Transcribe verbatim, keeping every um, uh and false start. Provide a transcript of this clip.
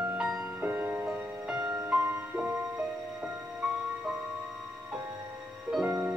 (no speech)